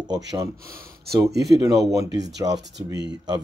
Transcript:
Option. So if you do not want this draft to be